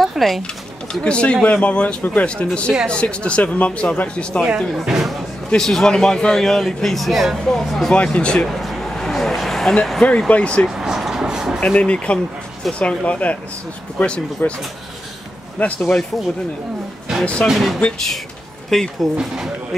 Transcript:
Lovely. You can see where my work's progressed in the 6 to 7 months I've actually started doing it. This is one of my very early pieces, the Viking ship. And that very basic, and then you come to something like that. It's progressing, progressing. And that's the way forward, isn't it? And there's so many rich people.